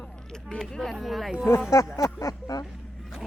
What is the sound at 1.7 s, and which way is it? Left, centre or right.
Speech, left.